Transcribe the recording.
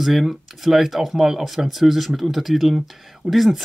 Vielleicht auch mal auf Französisch mit Untertiteln. Und diesen